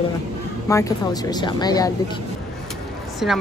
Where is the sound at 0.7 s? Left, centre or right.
Centre.